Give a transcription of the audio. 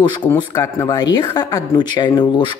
Ложку мускатного ореха, 1 чайную ложку.